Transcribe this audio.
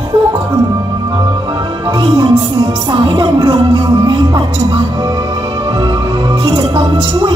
ผู้คน ที่ยังสืบสายดำรงอยู่ในปัจจุบัน ที่จะต้องช่วย